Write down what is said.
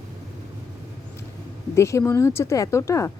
দেখে মনে হচ্ছে তো এতটা।